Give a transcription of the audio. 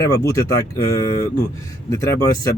Треба бути так, ну, не треба себе.